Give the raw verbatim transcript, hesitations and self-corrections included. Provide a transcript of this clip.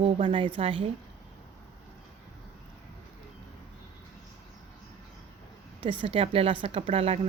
बो बनायचा आहे. त्यासाठी आपल्याला असा कपडा लागणार.